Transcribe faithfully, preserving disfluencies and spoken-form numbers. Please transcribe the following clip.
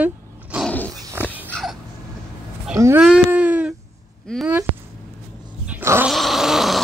Mm. Mm.